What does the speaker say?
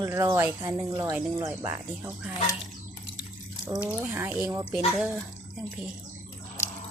100ค่ะ100 100 บาทที่เขาขาย โอ้ยหาเองว่าเป็นเด้อจังพี่